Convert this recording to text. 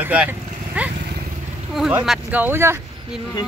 Ui, mặt gấu chưa? Nhìn.